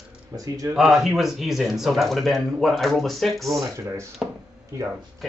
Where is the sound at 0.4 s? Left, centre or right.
Right.